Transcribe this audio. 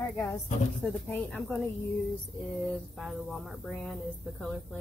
Alright guys, so the paint I'm going to use is by the Walmart brand, is the Colorflare.